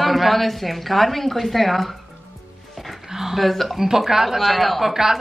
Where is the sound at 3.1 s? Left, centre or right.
Centre.